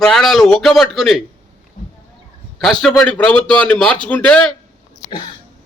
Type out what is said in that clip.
ప్రాణాలు ఒగ్గబట్టుకుని కష్టపడి ప్రభుత్వాన్ని మార్చుకుంటే.